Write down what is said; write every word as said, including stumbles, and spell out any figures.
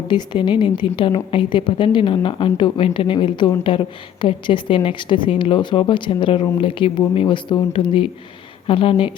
వడ్డిస్తేనే నేను తింటాను, అయితే పదండి నాన్న అంటూ వెంటనే వెళ్తూ ఉంటారు. కట్ చేస్తే నెక్స్ట్ సీన్లో శోభాచంద్ర రూమ్లోకి భూమి వస్తూ ఉంటుంది. అలానే.